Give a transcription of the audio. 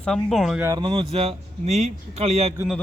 സംഭവമാണ്. കാരണം എന്ന് വെച്ചാൽ നീ കളിയാക്കുന്നതും.